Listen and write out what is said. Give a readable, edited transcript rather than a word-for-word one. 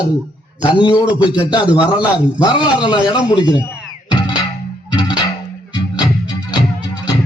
தண்ணியோட போய் கேட்டா அது வரலாறு. வரலாறு நான் இடம் பிடிக்கிறேன்.